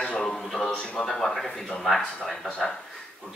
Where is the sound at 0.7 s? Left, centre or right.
Centre.